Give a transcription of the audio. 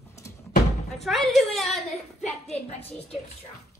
I try to do it unexpected, but she's too strong.